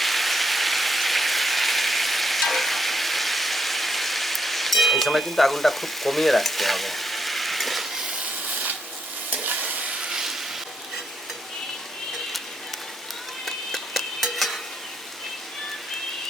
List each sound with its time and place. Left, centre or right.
0.0 s rain: centre
9.3 s stir: right
9.9 s train: centre
13.4 s a sound: centre